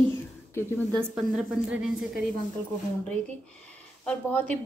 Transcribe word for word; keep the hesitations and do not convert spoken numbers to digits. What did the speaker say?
क्योंकि मैं दस पंद्रह पंद्रह दिन से करीब अंकल को ढूंढ रही थी और बहुत ही।